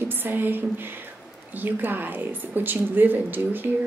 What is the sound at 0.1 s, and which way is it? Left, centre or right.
A woman's voice, right.